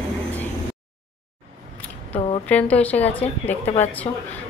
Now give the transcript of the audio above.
তো ট্রেন তো এসে গেছে, দেখতে পাচ্ছ।